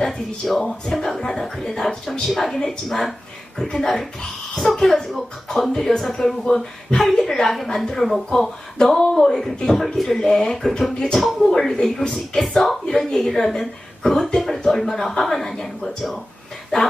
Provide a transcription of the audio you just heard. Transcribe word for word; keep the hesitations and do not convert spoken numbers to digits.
받아들이죠. 생각을 하다 그래 나도 좀 심하긴 했지만 그렇게 나를 계속해가지고 건드려서 결국은 혈기를 나게 만들어 놓고 너 왜 그렇게 혈기를 내? 그렇게 우리가 천국을 네가 이룰 수 있겠어? 이런 얘기를 하면 그것 때문에 또 얼마나 화가 나냐는 거죠. 나.